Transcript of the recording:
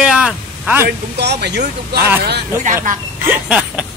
Hả? Trên cũng có mà dưới cũng có nữa. Dưới đặt.